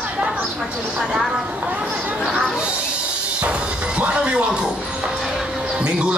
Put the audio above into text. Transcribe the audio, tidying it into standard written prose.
Mana mi uangku? Minggu.